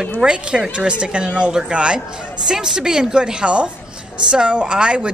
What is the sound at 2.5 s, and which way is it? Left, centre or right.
A woman's voice, centre.